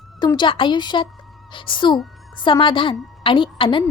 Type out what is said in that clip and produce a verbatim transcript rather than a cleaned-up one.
तुमच्या आयुष्यात सुख, समाधान आणि आनंद.